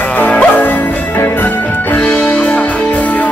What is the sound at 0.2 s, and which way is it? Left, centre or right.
Music, left.